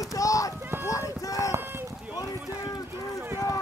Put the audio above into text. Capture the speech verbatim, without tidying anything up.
twenty-two! twenty-two, two,